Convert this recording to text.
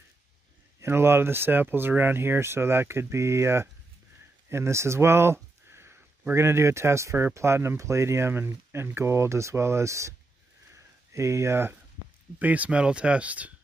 in a lot of the samples around here, so that could be in this as well. We're going to do a test for platinum, palladium, and gold, as well as a base metal test.